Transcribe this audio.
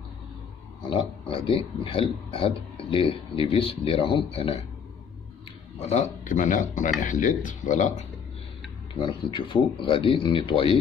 Voilà، غادي نحل هاد les vis اللي راهم هنا. Voilà، كيما أنا راني حليت. Voilà، كيما راكم تشوفوا غادي nettoyer.